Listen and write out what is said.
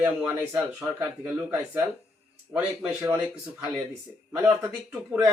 One আইসাল, সরকার থেকে লোক আইসাল, অনেক মানুষের অনেক কিছু ফালিয়ে দিছে, মানে অর্থাৎ একটু পুরো।